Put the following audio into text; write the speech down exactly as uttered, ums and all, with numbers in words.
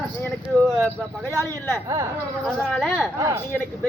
நீ எனக்கு ப- பகையாளி இல்ல. அதனால நீ எனக்கு.